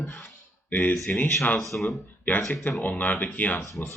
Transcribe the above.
Senin şansının gerçekten onlardaki yansıması.